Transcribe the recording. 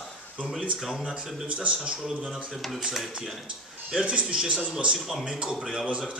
რომელიც გაუნათლებლებს და საშუალოდ განათლებულებს აერთიანებს. ერთისთვის შესაძლოა სიტყვა მეკობრე ავაზაკთან.